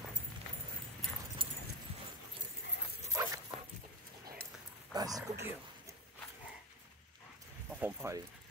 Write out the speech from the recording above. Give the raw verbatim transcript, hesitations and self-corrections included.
Buzz, go get him. Oh, buddy.